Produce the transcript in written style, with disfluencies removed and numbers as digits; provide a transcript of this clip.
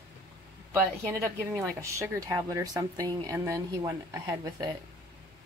But he ended up giving me like a sugar tablet or something, and then he went ahead with it.